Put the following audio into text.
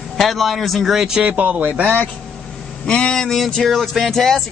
Headliner's in great shape all the way back. And the interior looks fantastic.